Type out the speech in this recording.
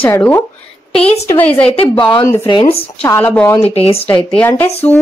Taste wise అయితే బాగుంది friends, చాలా బాగుంది టేస్ట్ అయితే. అంటే.